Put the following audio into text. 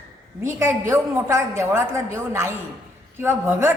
मी काय देव मोठा देवळातला देव नाही किंवा भगत.